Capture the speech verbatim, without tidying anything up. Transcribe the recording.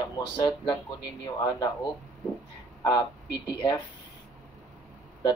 Mo set lang ko ninyo ana og uh, P D F.